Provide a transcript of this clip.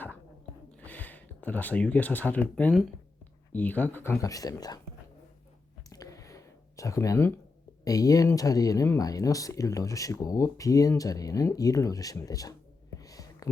4. 따라서 6에서 4를 뺀 2가 극한값이 됩니다. 자, 그러면 an 자리에는 마이너스 1을 넣어주시고 bn 자리에는 2를 넣어주시면 되죠.